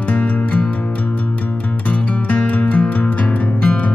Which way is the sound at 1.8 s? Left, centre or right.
Left.